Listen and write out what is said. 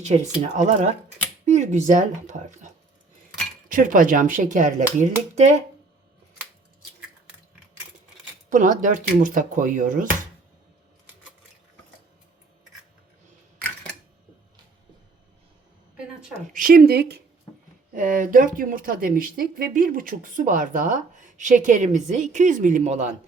İçerisine alarak bir güzel çırpacağım şekerle birlikte. Buna 4 yumurta koyuyoruz. Ben açarım. Şimdi 4 yumurta demiştik ve 1,5 su bardağı şekerimizi 200 milim olan.